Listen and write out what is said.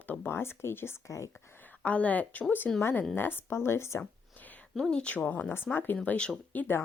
Баський чизкейк. Але чомусь він в мене не спалився. Ну нічого, на смак він вийшов ідеальний.